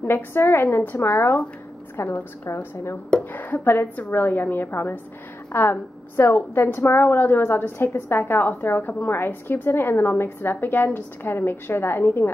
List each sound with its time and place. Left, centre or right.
0.0 s a woman's voice: left
3.3 s a woman's voice: left